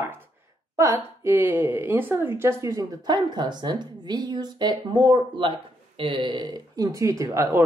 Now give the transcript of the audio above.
But instead of just using the time constant, we use a more like intuitive or